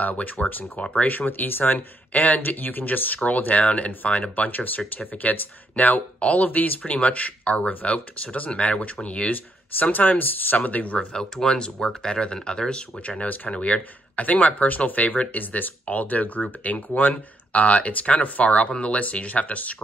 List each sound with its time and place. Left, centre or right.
0.0 s speech: left
9.8 s speech: left
11.1 s speech: centre
13.2 s speech: left